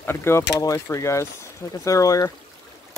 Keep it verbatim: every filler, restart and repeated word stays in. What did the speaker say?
I'd go up all the way for you guys. Like I said earlier.